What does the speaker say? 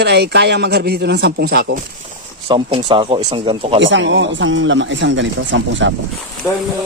Ay kayang mag-harvest ito ng 10 sako. 10 sako, isang ganto kalaki. Isang ganito, 10 sako. Then,